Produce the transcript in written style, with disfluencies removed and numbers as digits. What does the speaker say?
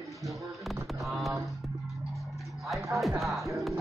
I felt bad.